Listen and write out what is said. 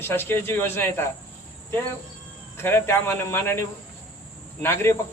शासकीय जी योजना येतात ते खऱ्या त्या मानाने नागरिक.